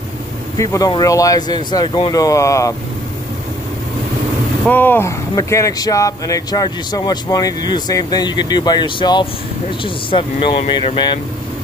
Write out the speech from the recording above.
People don't realize it. Instead of going to a mechanic shop and they charge you so much money to do the same thing you can do by yourself, it's just a 7mm, man.